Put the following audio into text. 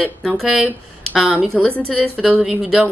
Okay, you can listen to this for those of you who don't.